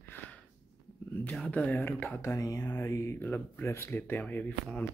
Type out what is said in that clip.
ज़्यादा यार उठाता नहीं है भाई, मतलब रेप्स लेते हैं भाई अभी फॉर्म।